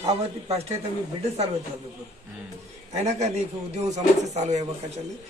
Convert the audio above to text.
కాబట్టి ఫస్ట్ అయితే మీ బిడ్డ సాల్వ్ అవుతుంది ఇప్పుడు. అయినాక నీకు ఉద్యోగం సమస్య సాల్వ్ అయ్యే అవకాశాలు.